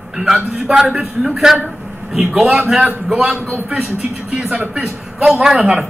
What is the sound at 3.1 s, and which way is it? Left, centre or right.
Speech, right.